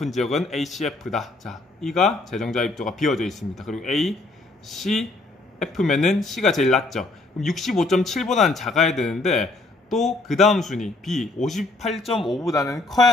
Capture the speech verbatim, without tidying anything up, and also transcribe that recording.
지역은 에이씨에프다. 자, E가 재정자립도가 비어져 있습니다. 그리고 A, C, F면은 C가 제일 낮죠. 그럼 육십오 점 칠보다는 작아야 되는데 또 그 다음 순위 B 오십팔 점 오보다는 커야.